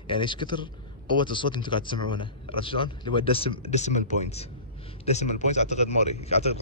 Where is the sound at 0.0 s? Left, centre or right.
Centre.